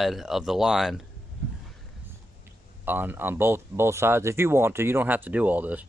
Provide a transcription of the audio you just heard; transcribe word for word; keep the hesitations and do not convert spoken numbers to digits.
Of the line on, on both, both sides. If you want to, you don't have to do all this.